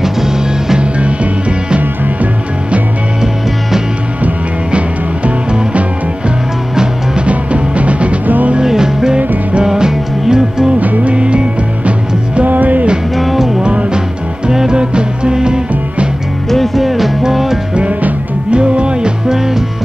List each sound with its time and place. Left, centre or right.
0.0 s music: centre
4.7 s music: right
7.2 s music: right
8.6 s music: centre
10.8 s music: right
11.1 s music: right
12.4 s music: right
13.2 s music: centre
13.6 s music: right
16.4 s music: centre
18.5 s music: right
19.2 s music: centre